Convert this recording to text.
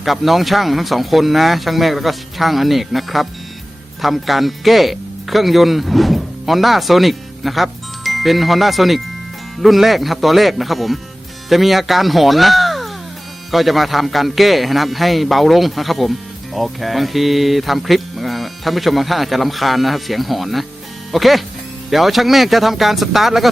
กับน้องช่างทั้งสองคนนะ ช่างแม็กแล้วก็ช่างอเนกนะครับ ทำการแก้เครื่องยนต์ Honda Sonic นะครับ เป็น Honda Sonic รุ่นแรกนะครับตัวแรกนะครับผม จะมีอาการหอนนะ ก็จะมาทำการแก้นะครับ ให้เบาลงนะครับผม Okay. บางทีทำคลิปท่านผู้ชมบางท่านอาจจะรำคาญนะครับ เสียงหอนนะ โอเค เดี๋ยวช่างเมฆจะทำการสตาร์ทแล้วก็